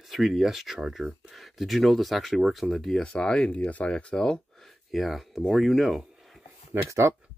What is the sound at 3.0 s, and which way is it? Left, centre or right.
Speech, centre.